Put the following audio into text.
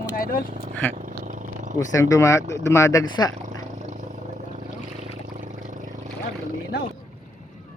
Mga idol. Kusang dumadagsa. Ayan, luminaw.